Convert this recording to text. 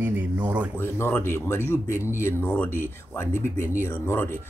De ye nɔɔrɔ ye. O ye nɔɔrɔ de ye. Maliyu bɛɛ ni ye nɔɔrɔ de ye, wa nabi bɛɛ ni yɛrɛ nɔɔrɔ de ye.